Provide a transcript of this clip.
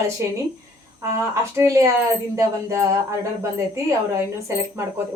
ಕಳ್ಸೇನಿ. ಆಸ್ಟ್ರೇಲಿಯಾದಿಂದ ಒಂದು ಆರ್ಡರ್ ಬಂದೈತಿ. ಅವ್ರು ಇನ್ನೂ ಸೆಲೆಕ್ಟ್ ಮಾಡ್ಕೋ.